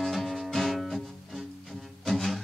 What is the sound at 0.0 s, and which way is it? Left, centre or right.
Music, centre.